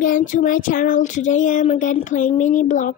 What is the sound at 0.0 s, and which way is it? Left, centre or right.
Child singing, left.